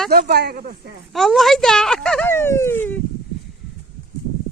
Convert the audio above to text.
Sabah kadar sen. Vallahi de.